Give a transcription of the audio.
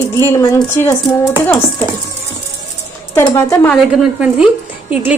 ఇడ్లీలు మంచిగా స్మూత్గా వస్తాయి. తర్వాత మా దగ్గర ఉన్నటువంటిది ఇడ్లీ.